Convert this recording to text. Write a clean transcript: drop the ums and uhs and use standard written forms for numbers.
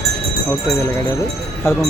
ಹೋಗ್ತಾ ಇದೆಯಲ್ಲ ಗಾಡಿ ಅದು. ಅದು.